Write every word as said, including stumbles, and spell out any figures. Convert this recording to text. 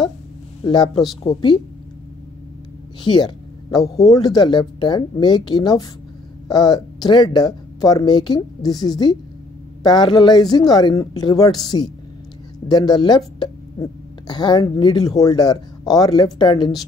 Laparoscopy here. Now hold the left hand, make enough uh, thread for making. This is the parallelizing or in reverse C. Then the left hand needle holder or left hand instrument.